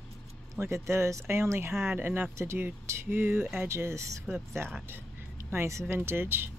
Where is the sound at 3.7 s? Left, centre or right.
Right.